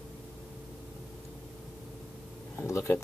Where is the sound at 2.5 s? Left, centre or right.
Left.